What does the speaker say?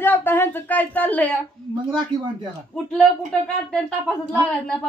जेवता ह्यांचं काय चाललंय? मग राखी बांध त्याला. कुठलं कुठं काढते आणि तपासच लागायचं नाही.